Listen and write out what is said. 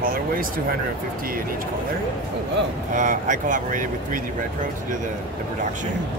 Colorways, 250 in each color. Oh, wow. I collaborated with 3D Retro to do the production.